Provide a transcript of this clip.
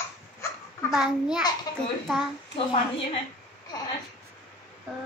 Banyak getah. So funny meh?